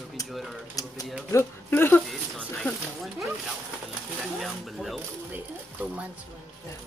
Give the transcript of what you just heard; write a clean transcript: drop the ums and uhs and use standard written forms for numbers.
Hope you enjoyed our little video. Look, look. It's on iTunes, so check it out. The link to that down below. 2 months, 1.